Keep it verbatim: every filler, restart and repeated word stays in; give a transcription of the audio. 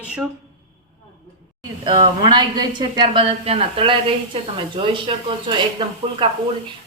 શું વણાઈ ગઈ છે, ત્યારબાદ અત્યારના તળાઈ રહી છે. તમે જોઈ શકો છો, એકદમ ફુલકા પૂરી.